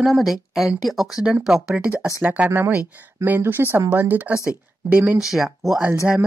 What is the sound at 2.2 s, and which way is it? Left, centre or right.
Speech, right.